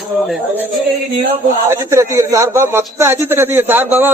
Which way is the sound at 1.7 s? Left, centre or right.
Right.